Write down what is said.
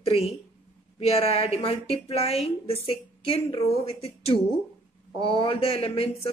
3. We are multiplying the second row with 2. All the elements of